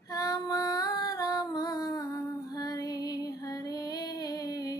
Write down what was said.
Rama Rama Hare Hare.